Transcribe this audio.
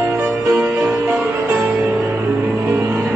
(no speech)